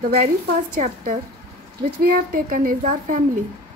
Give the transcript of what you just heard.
The very first chapter which we have taken is our family.